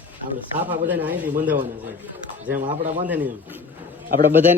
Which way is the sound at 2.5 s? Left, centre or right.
Right.